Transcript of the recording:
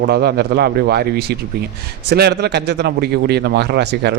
கூடாதோ அந்த இடத்துல அப்படியே வாரி வீசிட்டு இருப்பீங்க. சில இடத்துல கஞ்சத்தனம் பிடிக்கக்கூடிய இந்த மகர ராசிக்காரர்கள்.